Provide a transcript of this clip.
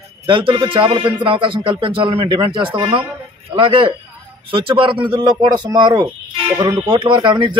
దళితులకు చేపలు పెంచుకునే అవకాశం కల్పించాలని మేము డిమాండ్ చేస్తూ ఉన్నాం. అలాగే స్వచ్ఛ భారత్ నిధుల్లో కూడా సుమారు ఒక 2 కోట్ల వరకు అవినీతి.